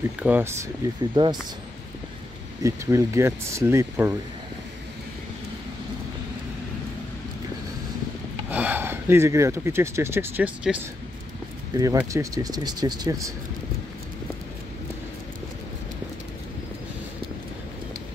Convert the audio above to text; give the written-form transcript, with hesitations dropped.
Because if it does, it will get slippery. Lizi, greva tukaj čez, čez, čez, čez, čez. Greva čez, čez, čez, čez, čez.